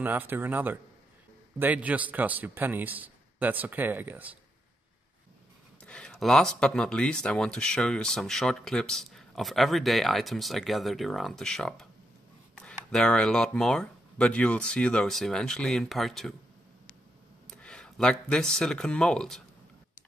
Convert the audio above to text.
After another. They just cost you pennies. That's okay, I guess. Last but not least, I want to show you some short clips of everyday items I gathered around the shop. There are a lot more, but you will see those eventually in part 2. Like this silicone mold.